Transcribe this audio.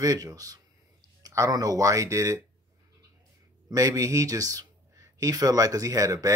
Individuals. I don't know why he did it. Maybe he felt like because he had a bad